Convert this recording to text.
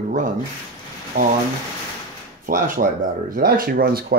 Run on flashlight batteries. It actually runs quite